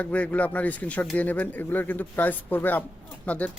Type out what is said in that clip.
থাকবে, এগুলো আপনার স্ক্রিনশট দিয়ে নেবেন। এগুলোর কিন্তু প্রাইস পড়বে আপনাদের।